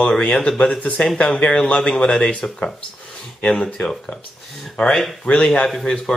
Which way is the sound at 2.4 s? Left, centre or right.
Left.